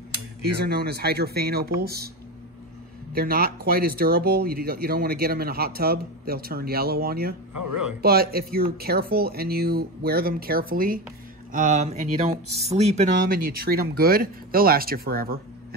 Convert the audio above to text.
These are known as hydrophane opals. They're not quite as durable. You don't want to get them in a hot tub. They'll turn yellow on you. Oh, really? But if you're careful and you wear them carefully, and you don't sleep in them and you treat them good, they'll last you forever.